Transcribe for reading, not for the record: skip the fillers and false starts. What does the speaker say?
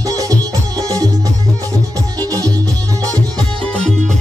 (no speech)